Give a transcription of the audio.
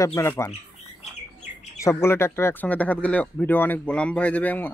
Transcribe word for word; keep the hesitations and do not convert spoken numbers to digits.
আপনারা পান। সবগুলো ট্র্যাক্টর একসঙ্গে দেখাতে গেলে ভিডিও অনেক লম্বা হয়ে যাবে এবং।